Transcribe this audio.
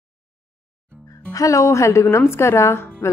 Hello ಎಲ್ರಿಗೂ ನಮಸ್ಕಾರ.